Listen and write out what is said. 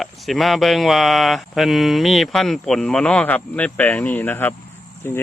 สิมาเบิ่งว่าเพิ่นมีพันธุ์ปนบ่น้อครับในแปลงนี้นะครับ